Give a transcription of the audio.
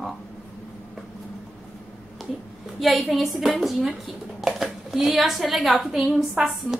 Ó. Aqui. E aí vem esse grandinho aqui. E eu achei legal que tem um espacinho.